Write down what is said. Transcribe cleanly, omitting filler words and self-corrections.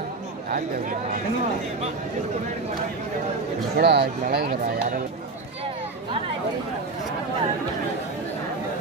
ಯಾರು? ಕೂಡ நல்லா யாரெல்லாம்.